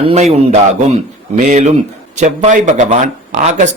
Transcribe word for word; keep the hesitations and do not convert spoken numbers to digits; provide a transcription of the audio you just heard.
நன்மை உண்டாகும். மேலும் செவ்வாய் பகவான் ஆகஸ்ட்.